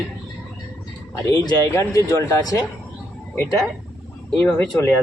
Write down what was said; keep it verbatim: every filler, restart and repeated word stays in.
আর এই জায়গার যে জলটা আছে এটা এইভাবে চলে আসবে।